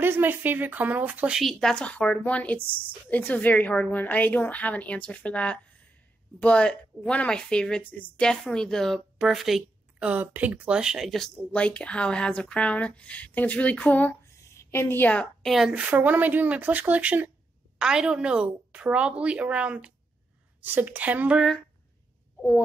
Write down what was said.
What is my favorite Commonwealth plushie? That's a hard one. It's a very hard one. I don't have an answer for that. But one of my favorites is definitely the birthday pig plush. I just like how it has a crown. I think it's really cool. And yeah, and for when am I doing my plush collection? I don't know. Probably around September.